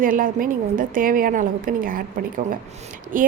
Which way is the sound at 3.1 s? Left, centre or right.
Right.